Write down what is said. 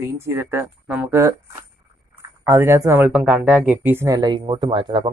Clean ചെയ്തിട്ട് നമുക്ക് അതിനകത്ത് നമ്മളിപ്പം കണ്ട ആ ഗപ്പീസിനെല്ലാം ഇങ്ങോട്ട് മാറ്റണം. അപ്പം.